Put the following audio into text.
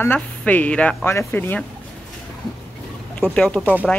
Na feira, olha a feirinha. Hotel Totobrás.